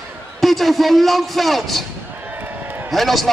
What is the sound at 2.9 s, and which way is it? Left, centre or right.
Speech, centre.